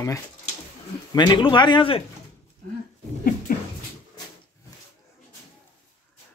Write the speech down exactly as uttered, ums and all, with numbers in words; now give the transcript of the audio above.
मैं मैं निकलूँ बाहर यहाँ से।